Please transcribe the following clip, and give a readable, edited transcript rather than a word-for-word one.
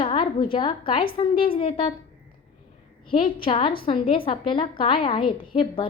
चार भुजा काय संदेश देतात? हे चार संदेश आपल्याला काय आहेत हे.